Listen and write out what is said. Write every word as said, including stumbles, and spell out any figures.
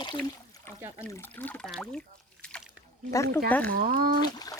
ออกจากอันนี้ขี้ตาอยู่ ตักลูกตัก หมอ